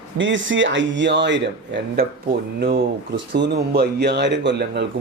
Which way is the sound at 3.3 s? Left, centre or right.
Right.